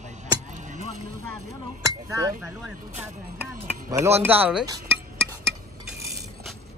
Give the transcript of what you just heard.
Vải loan ra rồi đấy.